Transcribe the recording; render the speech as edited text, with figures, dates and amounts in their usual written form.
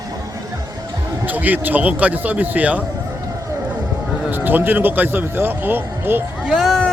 저기 저거까지 서비스야? 던지는 것까지 서비스야? 어? 어? 야!